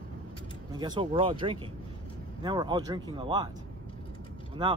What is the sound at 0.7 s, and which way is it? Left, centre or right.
Speech, centre.